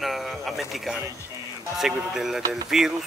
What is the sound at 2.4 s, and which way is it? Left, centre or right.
Speech, right.